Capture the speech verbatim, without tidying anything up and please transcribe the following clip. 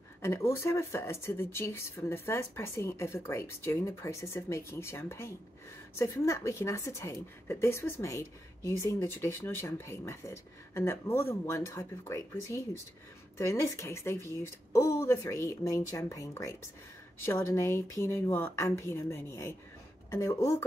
And it also refers to the juice from the first pressing of the grapes during the process of making champagne. So from that we can ascertain that this was made using the traditional champagne method and that more than one type of grape was used. So in this case they've used all the three main champagne grapes, Chardonnay, Pinot Noir and Pinot Meunier, and they were all